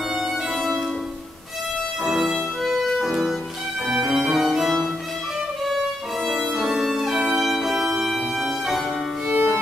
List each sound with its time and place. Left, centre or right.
2.0 s music: centre
3.8 s violin: centre
6.5 s violin: centre
7.2 s music: centre
9.3 s violin: right